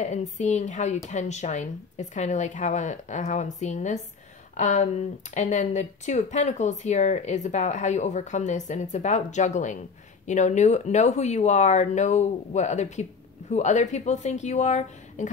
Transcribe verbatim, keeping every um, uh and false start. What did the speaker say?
And seeing how you can shine is kind of like how I, how I'm seeing this. Um, and then the Two of Pentacles here is about how you overcome this, and it's about juggling. You know, know, know who you are, know what other people, who other people think you are, and